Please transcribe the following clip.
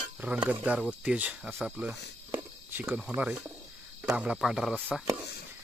रंगतदार व तेज असं आपलं चिकन होणार आहे. तांबडा पांढरा रस्सा.